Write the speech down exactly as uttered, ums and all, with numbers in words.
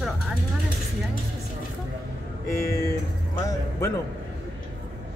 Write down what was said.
Pero ¿alguna necesidad en específico? Eh, más, bueno.